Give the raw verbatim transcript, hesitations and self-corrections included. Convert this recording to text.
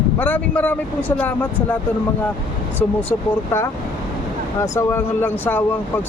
Maraming maraming pong salamat sa lahat ng mga sumusuporta. Uh, sa walang sawang pag